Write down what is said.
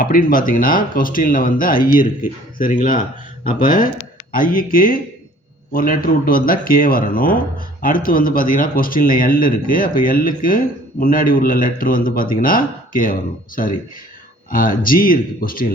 அப்படின்னு பார்த்தீங்கன்னா கொஸ்டினில் வந்து ஐ இருக்குது, சரிங்களா? அப்போ ஐக்கு ஒரு லெட்ரு விட்டு வந்தால் கே வரணும். அடுத்து வந்து பார்த்தீங்கன்னா கொஸ்டினில் எல் இருக்குது. அப்போ எல்லுக்கு முன்னாடி உள்ள லெட்ரு வந்து பார்த்தீங்கன்னா கே வரணும். சரி, ஜி இருக்குது கொஸ்டினில்.